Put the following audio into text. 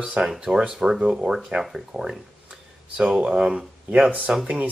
Sign, Taurus, Virgo, or Capricorn. So, yeah, something